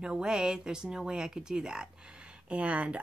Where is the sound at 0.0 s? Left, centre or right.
Centre.